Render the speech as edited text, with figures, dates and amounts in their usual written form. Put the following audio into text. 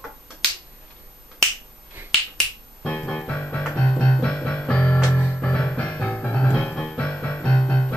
(no speech)